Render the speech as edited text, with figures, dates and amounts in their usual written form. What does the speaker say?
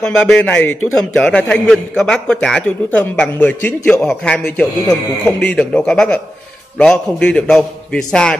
Con 3B này chú Thơm chở ra Thái Nguyên, các bác có trả cho chú Thơm bằng 19 triệu hoặc 20 triệu, chú Thơm cũng không đi được đâu các bác ạ. Đó, không đi được đâu vì xa.